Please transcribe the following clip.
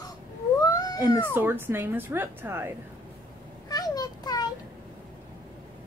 Wow. And the sword's name is Riptide. Hi, Riptide.